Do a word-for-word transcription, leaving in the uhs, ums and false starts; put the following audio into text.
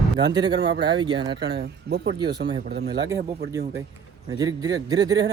ગાંધીનગરમાં આપણે આવી ગયા અને અટાણે બપોર જેવો સમય, પણ તમને લાગે છે બપોર જેવું કંઈ? અને ધીરે ધીરે ધીરે ધીરે.